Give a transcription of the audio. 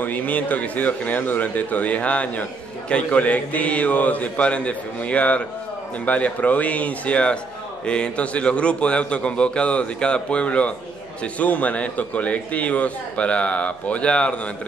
Movimiento que se ha ido generando durante estos 10 años, que hay colectivos de Paren de Fumigar en varias provincias, entonces los grupos de autoconvocados de cada pueblo se suman a estos colectivos para apoyarnos entre